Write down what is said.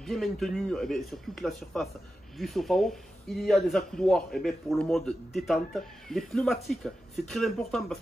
Bien maintenu sur toute la surface du Sofao. Il y a des accoudoirs pour le mode détente. Les pneumatiques, c'est très important parce